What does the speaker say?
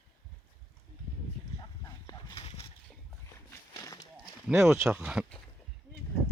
Ne o çaklan?